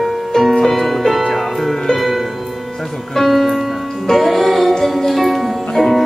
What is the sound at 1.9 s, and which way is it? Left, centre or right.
Music, centre.